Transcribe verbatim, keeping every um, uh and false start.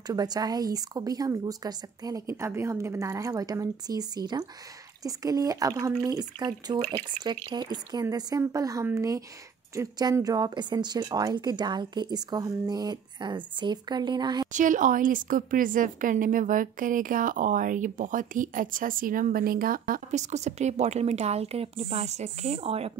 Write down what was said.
जो बचा है इसको भी हम यूज़ कर सकते हैं, लेकिन अभी हमने बनाना है vitamin C serum, जिसके लिए अब हमने इसका जो एक्सट्रैक्ट है इसके अंदर सिंपल हमने चंद drop essential oil के डाल के इसको हमने सेव कर लेना है। एसेंशियल ऑयल इसको प्रिजर्व करने में वर्क करेगा और ये बहुत ही अच्छा सीरम बनेगा। आप इसको स्प्रे बॉटल में डालकर अपने पास रखें और अपने।